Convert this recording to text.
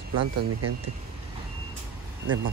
Plantas, mi gente.